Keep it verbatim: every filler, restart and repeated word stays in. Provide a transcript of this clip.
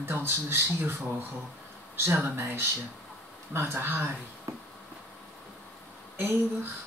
Dansende siervogel, zellemeisje, Mata Hari. Eeuwig.